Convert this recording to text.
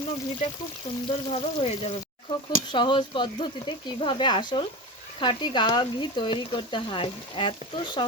ঘিটা খুব সুন্দরভাবে হয়ে যাবে। দেখো খুব সহজ পদ্ধতিতে কিভাবে আসল খাঁটি গাওয়া ঘি তৈরি করতে হয়, এত সহজ।